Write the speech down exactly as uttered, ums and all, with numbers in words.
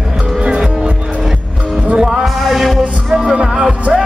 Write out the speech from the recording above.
Why you were slipping out?